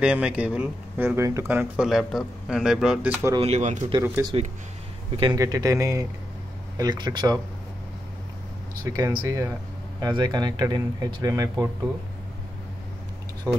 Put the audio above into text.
HDMI cable we are going to connect for laptop, and I brought this for only 150 rupees. We can get it any electric shop. So you can see as I connected in HDMI port 2. So